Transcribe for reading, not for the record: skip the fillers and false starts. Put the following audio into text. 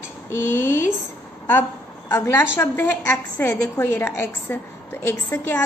Is. अब अगला शब्द है एक्स है, देखो ये रहा एक्स, तो एक्स के।